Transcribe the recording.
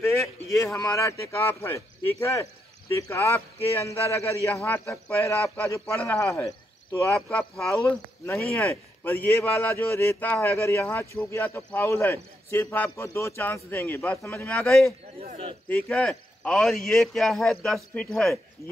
ये हमारा टेकऑफ है, ठीक है। टेकऑफ के अंदर अगर यहाँ तक पैर आपका जो पड़ रहा है तो आपका फाउल नहीं है, पर ये वाला जो रेता है अगर यहाँ छू गया तो फाउल है। सिर्फ आपको 2 चांस देंगे, बात समझ में आ गई? ठीक है। और ये क्या है, 10 फीट है।